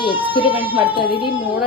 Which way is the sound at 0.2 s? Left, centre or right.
Centre.